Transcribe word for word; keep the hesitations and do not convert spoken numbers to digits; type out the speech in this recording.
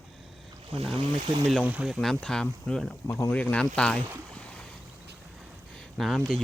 เพราะน้ำไม่ขึ้นไม่ลงเขาเรียกน้ำทามหรือบางคนเรียกน้ำตาย น้ำจะ